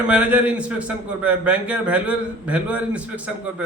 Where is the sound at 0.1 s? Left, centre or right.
Centre.